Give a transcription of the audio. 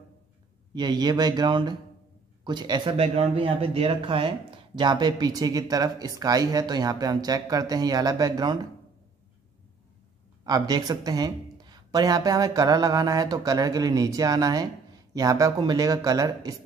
या ये बैकग्राउंड, कुछ ऐसा बैकग्राउंड भी यहाँ पे दे रखा है जहाँ पे पीछे की तरफ स्काई है। तो यहाँ पे हम चेक करते हैं ये वाला बैकग्राउंड, आप देख सकते हैं। पर यहाँ पे हमें कलर लगाना है तो कलर के लिए नीचे आना है। यहाँ पे आपको मिलेगा कलर, इस